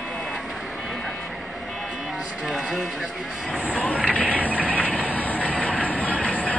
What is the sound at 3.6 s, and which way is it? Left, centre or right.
Vehicle, left.